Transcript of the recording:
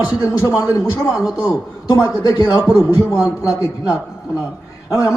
মুসলমানের মুসলমান হতো, তোমাকে দেখে অপর মুসলমান তাকে ঘৃণা করতো না। আমি।